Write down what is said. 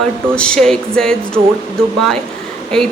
To Sheikh Zayed Road, Dubai.